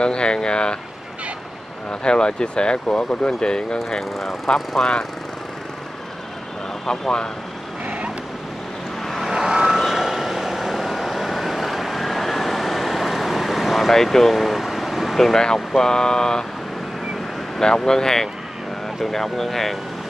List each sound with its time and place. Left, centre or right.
0.0 s speech: left
1.9 s speech: left
6.9 s speech: left
7.8 s vehicle: right
9.3 s vehicle: centre
15.1 s speech: centre
17.6 s speech: centre